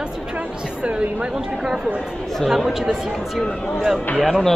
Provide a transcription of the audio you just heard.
Digestive tract, so you might want to be careful with how much of this you consume in one go. Yeah, I don't know.